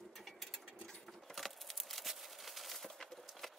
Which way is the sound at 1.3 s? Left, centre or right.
Centre.